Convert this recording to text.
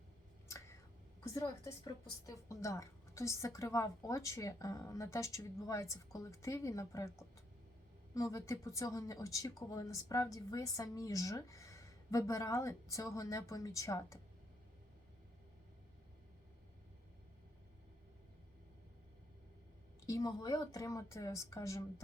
Козироги, хтось пропустив удар, хтось закривав очі на те, що відбувається в колективі, наприклад. Ну, ви, типу, цього не очікували. Насправді, ви самі ж вибирали цього не помічати. І могли отримати, скажімо